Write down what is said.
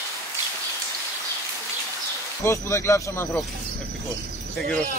Ευτυχώς που δεν κλάψαμε ανθρώπους. Ευτυχώς.